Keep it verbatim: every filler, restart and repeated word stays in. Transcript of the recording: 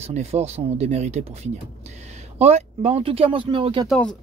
Son effort sans démériter pour finir. Ouais, bah en tout cas, moi ce numéro quatorze,